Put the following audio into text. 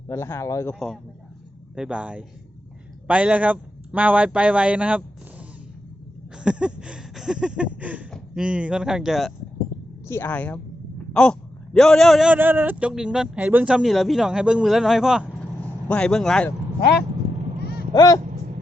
วันละ500ก็พอ บ๊ายบาย ไปแล้วครับ มาไวไปไวนะครับ นี่ค่อนข้างจะ ขี้อายครับ เอาเดี๋ยวเดี๋ยวเดี๋ยวเดี๋ยวจกดิ่งก่อนให้เบิ้งซ้ำนี่แหละพี่น้องให้เบิ้งมือละน้อยพ่อ บ่ให้เบิ้งหลายหรอกฮะ เออ